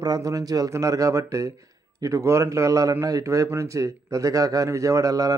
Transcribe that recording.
ప్రాంతం నుంచి వెళ్తున్నారు కాబట్టి ఇటు గోరంట్ల వెళ్ళాలన్నా, ఇటువైపు నుంచి పెద్దకాకాని విజయవాడ వెళ్ళాలన్నా.